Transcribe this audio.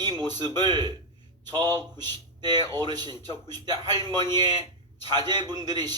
이 모습을 저 90대 어르신, 저 90대 할머니의 자제분들이.